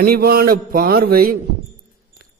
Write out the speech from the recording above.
கனிவான பார்வை.